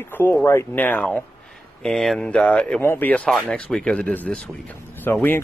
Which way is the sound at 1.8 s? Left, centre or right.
Centre.